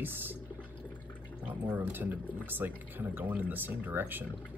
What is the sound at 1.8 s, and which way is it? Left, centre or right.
Speech, right.